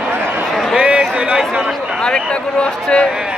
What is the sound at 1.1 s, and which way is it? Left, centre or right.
Chatter, right.